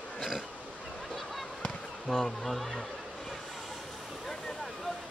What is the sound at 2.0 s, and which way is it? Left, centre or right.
Speech, centre.